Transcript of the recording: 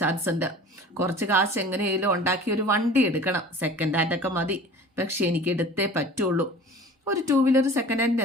Chance ഉണ്ട്. കുറച്ച് കാശ് എങ്ങനെയെങ്കിലും ഉണ്ടാക്കി ഒരു വണ്ടി എടുക്കണം. സെക്കൻഡ് ഹാൻഡൊക്കെ മതി, പക്ഷെ എനിക്ക് എടുത്തേ പറ്റുള്ളൂ. ഒരു 2 wheeler second hand.